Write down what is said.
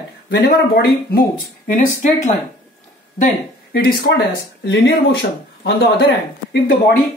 Whenever a body moves in a straight line, then it is called as linear motion. On the other hand, if the body